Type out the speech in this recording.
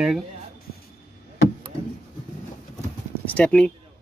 Stepney.